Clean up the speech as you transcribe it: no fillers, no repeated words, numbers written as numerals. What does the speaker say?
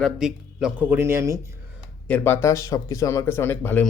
দিক লক্ষ্য করিনি আমি। এর বাতাস সব কিছু আমার কাছে অনেক ভালোই।